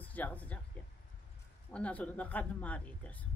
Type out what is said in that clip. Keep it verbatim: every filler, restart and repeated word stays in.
Sıcak sıcak ye. Ondan sonra da karnım ağrıyor dersin.